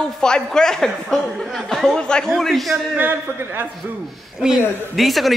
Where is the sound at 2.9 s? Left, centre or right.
Right.